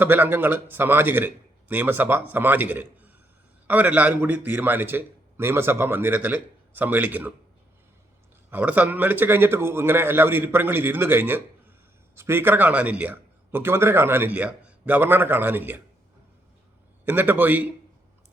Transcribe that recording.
സഭയിലെ അംഗങ്ങൾ സമാജികർ, നിയമസഭ സമാജികർ, അവരെല്ലാവരും കൂടി തീരുമാനിച്ച് നിയമസഭാ മന്ദിരത്തിൽ സമ്മേളിക്കുന്നു. അവിടെ സമ്മേളിച്ച് കഴിഞ്ഞിട്ട് ഇങ്ങനെ എല്ലാവരും ഇരിപ്പിടങ്ങളിൽ ഇരുന്ന് കഴിഞ്ഞ് സ്പീക്കറെ കാണാനില്ല, മുഖ്യമന്ത്രിയെ കാണാനില്ല, ഗവർണറെ കാണാനില്ല. എന്നിട്ട് പോയി.